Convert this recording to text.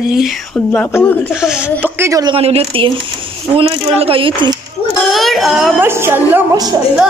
जी पक्के जोड़ लगाने वाली होती है, वो ना जोड़ लगाई होती। माशाअल्लाह माशाअल्लाह।